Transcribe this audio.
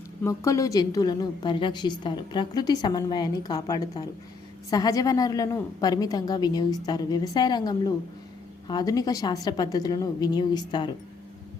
మొక్కలు, జంతువులను పరిరక్షిస్తారు. ప్రకృతి సమన్వయాన్ని కాపాడుతారు. సహజ వనరులను పరిమితంగా వినియోగిస్తారు. వ్యవసాయ రంగంలో ఆధునిక శాస్త్ర పద్ధతులను వినియోగిస్తారు.